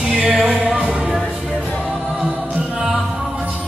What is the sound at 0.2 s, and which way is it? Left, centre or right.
Music, centre.